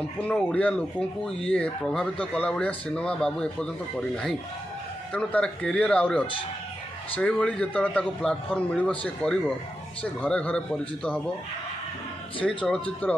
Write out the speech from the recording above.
ସମ୍ପୂର୍ଣ୍ଣ ଓଡ଼ିଆ ଲୋକଙ୍କୁ ଇଏ ପ୍ରଭାବିତ କଲା ଭଳିଆ ସିନେମା ବାବୁ ଏପର୍ଯ୍ୟନ୍ତ କରିନାହିଁ। ତେଣୁ ତା'ର କ୍ୟାରିୟର ଆହୁରି ଅଛି। ସେଇଭଳି ଯେତେବେଳେ ତାକୁ ପ୍ଲାଟଫର୍ମ ମିଳିବ, ସେ କରିବ, ସେ ଘରେ ଘରେ ପରିଚିତ ହେବ। ସେଇ ଚଳଚ୍ଚିତ୍ର।